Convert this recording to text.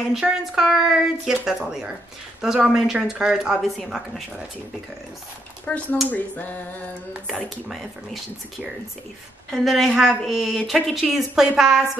Insurance cards. Yep, that's all they are. Those are all my insurance cards. Obviously, I'm not going to show that to you because personal reasons. Gotta keep my information secure and safe. And then I have a Chuck E. Cheese PlayPass,